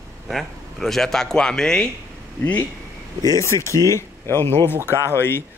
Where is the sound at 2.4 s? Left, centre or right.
Left.